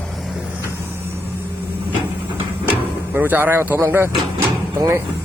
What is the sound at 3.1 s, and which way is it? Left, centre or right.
Speech, right.